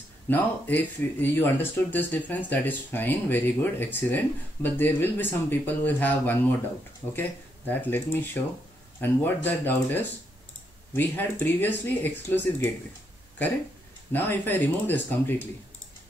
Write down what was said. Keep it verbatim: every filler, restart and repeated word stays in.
Now if you understood this difference, that is fine, very good, excellent. But there will be some people who will have one more doubt. Okay, that let me show. And what that doubt is, we had previously exclusive gateway, correct? Now if I remove this completely,